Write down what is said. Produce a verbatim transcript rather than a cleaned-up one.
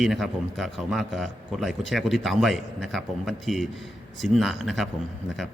นะครับผมก็เข้ามาก็กดไลค์กดแชร์กดติดตามไว้นะครับผมวันที่สินนะนะครับผมนะครับ